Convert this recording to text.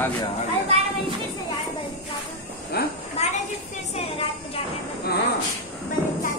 आ गया, आ गया। 12 बजे फिर से जाना बदरीनाथ। हाँ? 12 बजे फिर से रात को जाना है। हाँ। बद्रीनाथ।